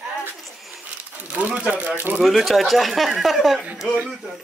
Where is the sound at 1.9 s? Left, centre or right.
Right.